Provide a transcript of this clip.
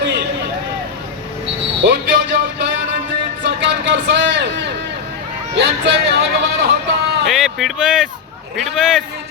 उद्योजक दयानंदजी चकणकर साहेब यांचंही आगमन होता. ए, फिटबस फिटबस.